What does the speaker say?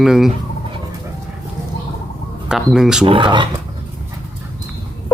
กับ 10 ครับ